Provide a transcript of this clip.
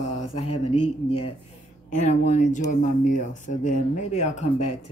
I haven't eaten yet and I want to enjoy my meal. So then maybe I'll come back to